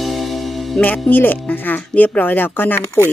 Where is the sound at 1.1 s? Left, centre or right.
Left.